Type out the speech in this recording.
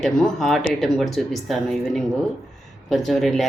Hot item కూడా చూపిస్తాను evening కొంచెం రిలాక్స్.